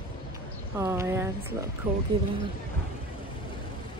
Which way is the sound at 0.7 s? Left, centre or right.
Centre.